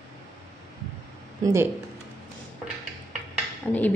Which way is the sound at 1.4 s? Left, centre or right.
Centre.